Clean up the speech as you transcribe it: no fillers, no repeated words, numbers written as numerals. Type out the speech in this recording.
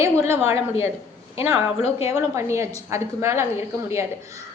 ஊரில் வாழ முடியாது. ஏன்னா அவ்வளோ கேவலம் பண்ணியாச்சு, அதுக்கு மேலே அங்கே இருக்க முடியாது.